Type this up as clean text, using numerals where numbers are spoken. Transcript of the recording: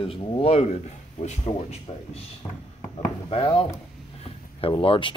Is loaded with storage space. Up in the bow, have a large